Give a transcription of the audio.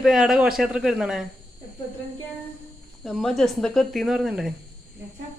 ഇപ്പൊ എവിടെ ഘോഷയാത്രക്ക് വരുന്നണേ? നമ്മ ജസ്ന്തൊക്കെ എത്തിന്ന് പറഞ്ഞിട്ടുണ്ടേ.